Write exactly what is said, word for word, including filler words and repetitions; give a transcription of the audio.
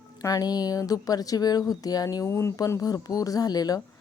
आणि दुपारची वेळ होती आणि ऊन पण भरपूर झालेलं.